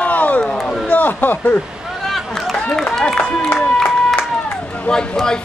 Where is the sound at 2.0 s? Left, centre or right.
Centre.